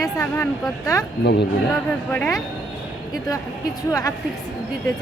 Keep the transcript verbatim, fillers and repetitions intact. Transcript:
নেশা ভান করতো, লোভে পড়ে। লোভে পড়ে, কিন্তু কিছু আর্থিক দিতে।